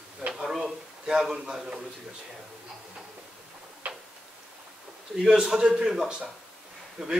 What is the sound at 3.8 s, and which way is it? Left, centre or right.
Tick-tock, right.